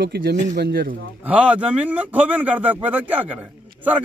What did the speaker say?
लोग की जमीन बंजर हो गई। हाँ, जमीन में खोबे न करता पैदा, क्या करे।